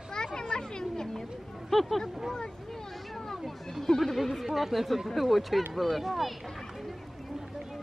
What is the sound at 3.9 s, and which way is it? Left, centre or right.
Speech, centre.